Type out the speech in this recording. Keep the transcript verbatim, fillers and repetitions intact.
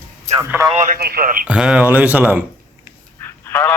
আসসালামু আলাইকুম স্যার। হ্যাঁ, ওয়ালাইকুম সালাম। স্যার।